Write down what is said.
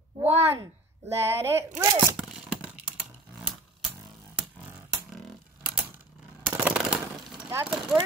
1. Let it rip. That's a